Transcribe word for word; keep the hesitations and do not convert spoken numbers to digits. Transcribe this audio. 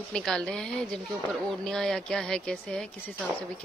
निकाल रहे हैं जिनके ऊपर ओढ़नियाँ या क्या है, कैसे है, किस हिसाब से भी।